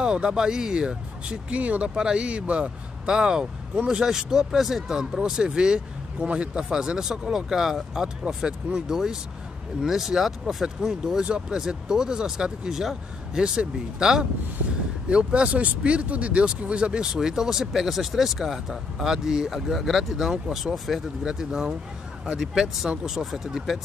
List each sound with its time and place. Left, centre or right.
0.0 s speech: centre
20.7 s speech: centre
21.2 s speech: centre